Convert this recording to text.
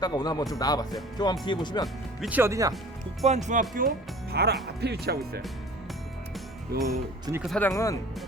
오늘 한번 좀 나와봤어요. 좀 한번 뒤에 보시면 위치 어디냐? 곡반중학교 바로 앞에 위치하고 있어요. 요 주니크 사장은